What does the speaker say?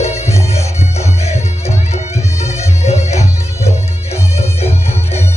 (no speech)